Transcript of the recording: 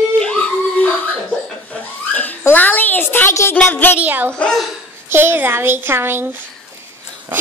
Lolly is taking the video. Here's Abby coming.